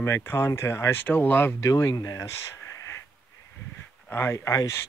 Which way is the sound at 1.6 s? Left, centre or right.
Left.